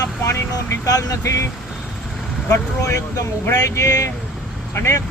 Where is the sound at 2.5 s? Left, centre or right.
Left.